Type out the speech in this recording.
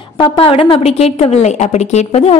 பப்பாவிடம் அப்படி கேட்கவில்லை. அப்படி கேட்பது